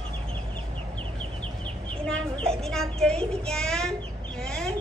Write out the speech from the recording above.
Tina ngủ dậy, Tina chơi với Vịt nha. Hả?